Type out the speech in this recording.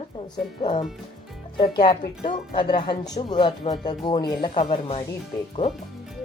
ಸ್ವಲ್ಪ ಅದರ ಕ್ಯಾಪ್ ಇಟ್ಟು ಅದರ ಹಂಚು ಅಥವಾ ಗೋಣಿ ಎಲ್ಲ ಕವರ್ ಮಾಡಿ ಇಡಬೇಕು.